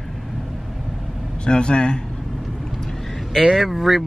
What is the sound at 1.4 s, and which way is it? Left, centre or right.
Speech, left.